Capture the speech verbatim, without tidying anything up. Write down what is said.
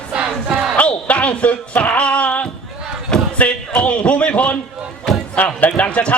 เอ้าการศึกษา สิทธิ์องค์ภูมิพล อ้าวดังๆชัดๆ.